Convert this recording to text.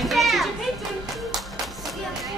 Teacher Peyton.